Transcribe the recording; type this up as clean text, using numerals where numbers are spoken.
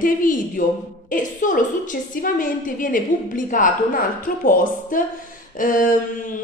Video e solo successivamente viene pubblicato un altro post.